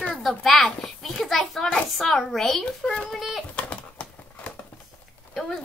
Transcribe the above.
The bag because I thought I saw rain for a minute. It was.